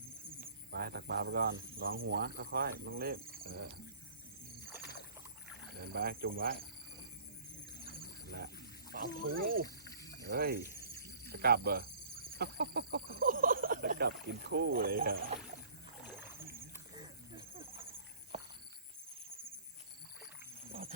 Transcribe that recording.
ไปตักปลาไปก่อนลองหัวค่อยๆไม่ต้องรีบเออ เดินไปจุ่มไว้ และ ปลาทู เฮ้ย จะกลับเหรอ จะกลับกินคู่เลยครับ